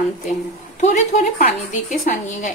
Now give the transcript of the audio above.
हैं। थोड़े थोड़े पानी दे के सानिएगा।